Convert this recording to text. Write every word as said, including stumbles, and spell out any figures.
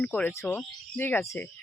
করেছো, ঠিক আছে।